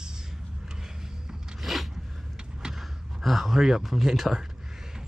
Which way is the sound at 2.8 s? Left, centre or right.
Centre.